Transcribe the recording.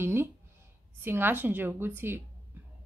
Singasho nje ukuthi.